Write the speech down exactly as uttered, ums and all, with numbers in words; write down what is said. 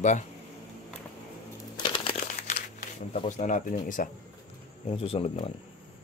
Diba? Yung tapos na natin yung isa. Yung susunod naman.